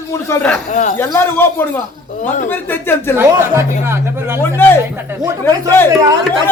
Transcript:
மூணு சொல்றேன், எல்லாரும் ஓ போடுங்க. மத்த பேர் தெரிஞ்சு அனுப்பிச்சிடலாம். ஒண்ணு, ரெண்டு.